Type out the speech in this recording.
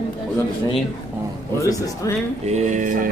Oh, you on the stream? Oh, this is stream? Yeah.